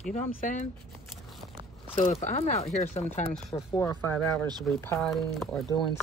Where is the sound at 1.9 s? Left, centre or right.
Left.